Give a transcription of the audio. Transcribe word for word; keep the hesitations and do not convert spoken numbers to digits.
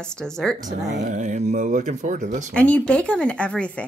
Dessert tonight. I'm looking forward to this one. And you bake them in everything.